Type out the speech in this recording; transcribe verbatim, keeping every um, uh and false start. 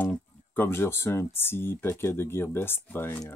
Comme j'ai reçu un petit paquet de GearBest, ben.